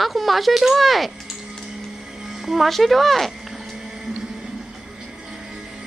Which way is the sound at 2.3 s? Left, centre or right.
Centre.